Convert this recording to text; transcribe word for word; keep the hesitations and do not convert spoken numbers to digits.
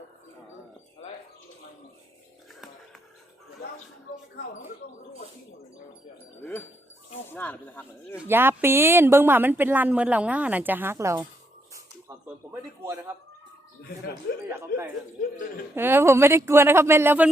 หรือ ง่ายเป็นฮักเลย อย่าปีนเบิ่งมามันเป็นลันเหมือนเราง่าน่ะจะฮักเรา ดูความสนผมไม่ได้กลัวนะครับแค่ผมไม่อยากเข้าใกล้นั่น เออผมไม่ได้กลัวนะครับแม่นแล้วมัน